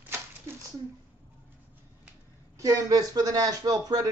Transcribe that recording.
Gibson. Canvas for the Nashville Predators.